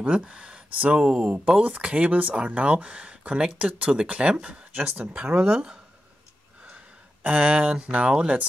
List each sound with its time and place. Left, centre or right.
0.2 s speech: centre
4.7 s speech: right
5.0 s speech: centre
7.2 s speech: right